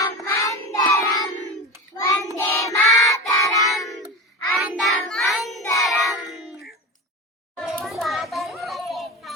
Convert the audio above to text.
అందరం వందే మాతరం, అందం అందరం. స్వాతంత్ర.